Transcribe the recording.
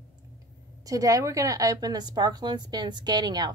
Today we're going to open the Sparkle and Spin skating outfit.